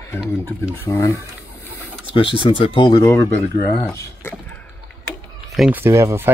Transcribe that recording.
That wouldn't have been fun, especially since I pulled it over by the garage. Thankfully we have a